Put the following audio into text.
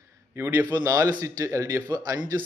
UDF 4 seat, LDF 5.